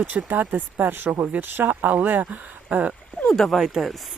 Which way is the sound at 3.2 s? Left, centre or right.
Centre.